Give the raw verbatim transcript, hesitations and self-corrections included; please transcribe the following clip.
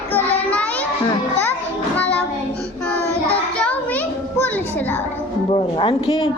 ऐकलं नाही तर मला अं, त्याच्यावर मी पोलीस लावलं. बरं, आणखी?